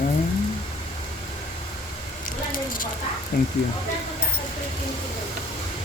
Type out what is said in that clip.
Thank you.